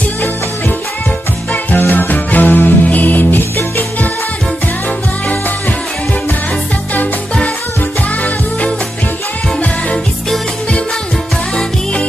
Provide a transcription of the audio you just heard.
Ini ketinggalan zaman, masa kamu baru tahu? Manis kuring memang manis.